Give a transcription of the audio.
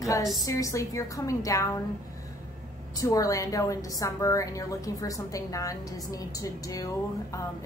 Because seriously, if you're coming down to Orlando in December and you're looking for something non-Disney to do,